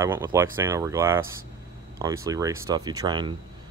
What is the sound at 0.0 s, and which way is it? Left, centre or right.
Speech, centre.